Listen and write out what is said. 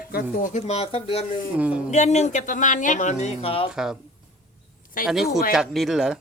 ก็ตัวขึ้นมาสักเดือนหนึ่ง เดือนหนึ่งจะประมาณเนี้ย ประมาณนี้ครับ ครับ ใส่ อันนี้ขุด ตู้ไว้ จากดินเหรอ?